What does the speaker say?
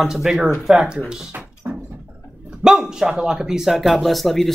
To bigger factors. Boom! Shakalaka, peace out. God bless. Love you.